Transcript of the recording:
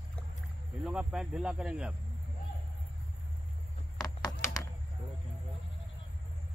इन लोगों का पैंट ढीला करेंगे आप।